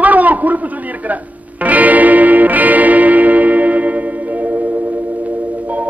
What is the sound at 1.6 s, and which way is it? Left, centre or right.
Music, right.